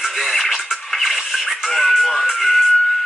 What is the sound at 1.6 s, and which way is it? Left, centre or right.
Speech, centre.